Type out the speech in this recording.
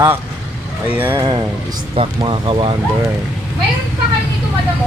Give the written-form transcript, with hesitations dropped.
Ayan, stock mga ka-wonder. Mayroon pa kayo nito, madam.